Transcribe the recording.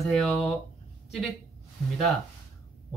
안녕하세요. 찌릿입니다.